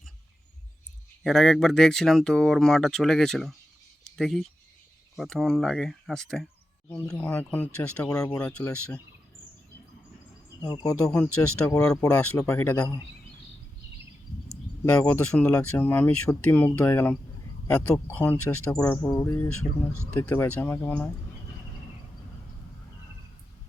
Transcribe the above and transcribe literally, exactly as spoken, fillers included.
এর আগে একবার দেখছিলাম তো ওর মাটা চলে গেছিলো। দেখি কতক্ষণ লাগে আসতে। বন্ধুরা, অনেকক্ষণ চেষ্টা করার পর চলে এসছে। কতক্ষণ চেষ্টা করার পর আসলো পাখিটা। দেখো দেখো কত সুন্দর লাগছে। আমি সত্যি মুগ্ধ হয়ে গেলাম এতক্ষণ চেষ্টা করার পর। ওরে সর্বনাশ, দেখতে পাইছে আমাকে মনে হয়।